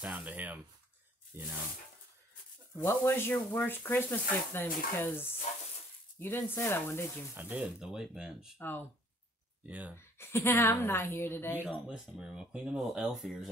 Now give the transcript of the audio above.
Down to him, you know. What was your worst Christmas gift then? Because you didn't say that one, did you? I did. The weight bench. Oh. Yeah. I'm not here today. You don't listen very well. Clean them little elf ears.